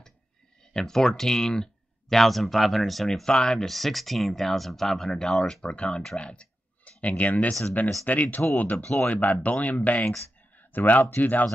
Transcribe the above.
and $14,575 to $16,500 per contract. Again, this has been a steady tool deployed by bullion banks throughout 2000.